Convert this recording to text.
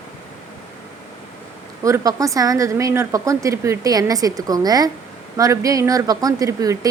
ஒரு பக்கம் செவந்ததுமே இன்னொரு பக்கம் திருப்பி விட்டு எண்ணெய் சேர்த்துக்கோங்க. மறுபடியும் இன்னொரு பக்கம் திருப்பி விட்டு.